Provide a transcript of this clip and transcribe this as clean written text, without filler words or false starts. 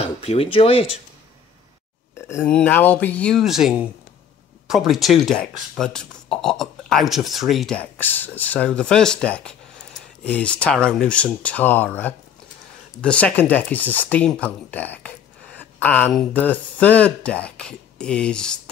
Hope you enjoy it. Now I'll be using probably two decks, but out of three decks. So the first deck is Tarot Nusantara. The second deck is the Steampunk deck. And the third deck is